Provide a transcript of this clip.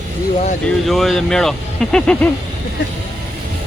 TV જોવે છે મેળો.